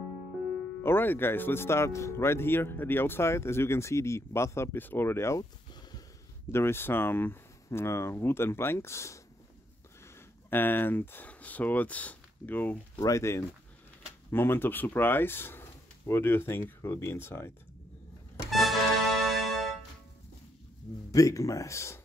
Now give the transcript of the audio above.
Alright guys, let's start right here at the outside. As you can see, the bathtub is already out. There is some wood and planks. And so let's go right in. Moment of surprise. What do you think will be inside? Big mess.